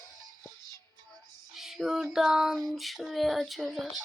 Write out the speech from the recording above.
Şuradan şuraya açıyoruz.